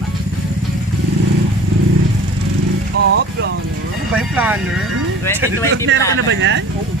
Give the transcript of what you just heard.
Oo, planner. Ano ba yung planner? 2020 Meron ka na ba niyan? Oo.